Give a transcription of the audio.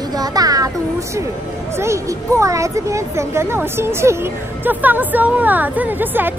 一个大都市，所以一过来这边，整个那种心情就放松了，真的就是来。